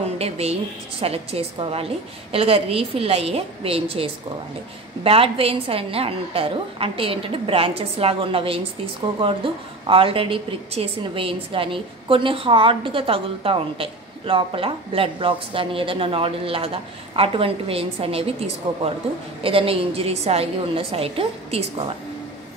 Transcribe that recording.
ఉండే vein select చేసుకోవాలి. ఇలాగ రీఫిల్ అయ్యే వెయిన్ చేసుకోవాలి. బ్యాడ్ వెయిన్స్ అని అంటారు. అంటే ఏంటంటే బ్రాంచెస్ లాగా ఉన్న వెయిన్స్ తీసుకోకూడదు. ఆల్రెడీ ప్రిక్ చేసిన వెయిన్స్ కానీ కొన్ని హార్డ్గా తగులుతూ ఉంటాయి లోపల బ్లడ్ బ్లాక్స్ కానీ ఏదైనా నాడిల్ లాగా, అటువంటి వెయిన్స్ అనేవి తీసుకోకూడదు. ఏదైనా ఇంజరీస్ అయ్యి ఉన్న సైట్ తీసుకోవాలి.